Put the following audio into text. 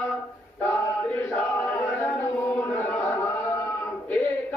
तादृशाय नमो नमः।